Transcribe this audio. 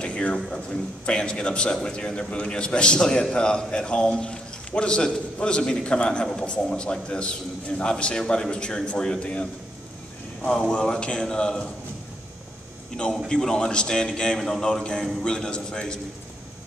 To hear when fans get upset with you and they're booing you, especially at home. What does it mean to come out and have a performance like this? And obviously everybody was cheering for you at the end. Oh, well, I can't, you know, when people don't understand the game and don't know the game, it really doesn't faze me.